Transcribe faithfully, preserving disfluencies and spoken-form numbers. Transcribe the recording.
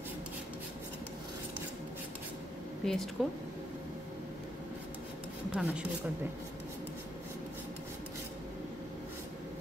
Paste को उठाना शुरू कर दें।